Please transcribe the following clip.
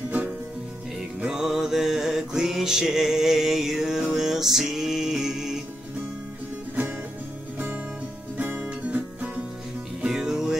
Ignore the cliche, you will see. You